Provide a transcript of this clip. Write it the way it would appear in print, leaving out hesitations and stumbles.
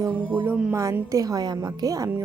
নিয়মগুলো মানতে হয় আমাকে। আমি।